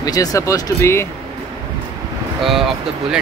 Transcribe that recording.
Which is supposed to be of the bullet.